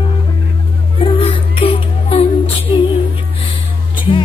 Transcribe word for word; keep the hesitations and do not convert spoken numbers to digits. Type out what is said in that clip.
Rakek anjing.